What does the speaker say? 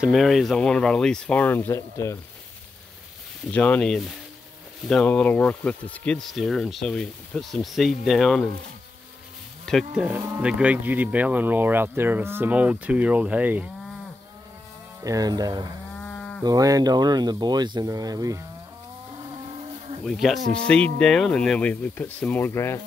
Some areas on one of our leased farms that Johnny had done a little work with the skid steer, and so we put some seed down and took the Greg Judy baling roller out there with some old 2-year-old hay. And the landowner and the boys and I, we got some seed down, and then we put some more grass,